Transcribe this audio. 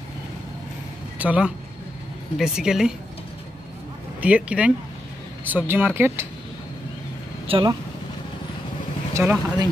ᱪᱚᱞᱚ, ᱵᱮᱥᱤᱠᱮᱞᱤ ᱛᱤᱭᱟᱹᱜ ᱠᱤᱫᱟᱹᱧ ᱥᱚᱵᱽᱡᱤ ᱢᱟᱨᱠᱮᱴ᱾ ᱪᱚᱞᱚ, ᱪᱚᱞᱚ, ᱟᱫᱚᱧ।